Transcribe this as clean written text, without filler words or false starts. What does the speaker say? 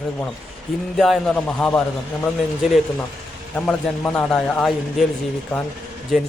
പോകണം. ഇന്ത്യ എന്ന് പറഞ്ഞ മഹാഭാരതം നമ്മളെ നെഞ്ചിലേറ്റുന്ന നമ്മളെ ജന്മനാടായ ആ ഇന്ത്യയിൽ ജീവിക്കാൻ.